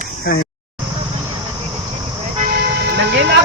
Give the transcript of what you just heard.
Nangina.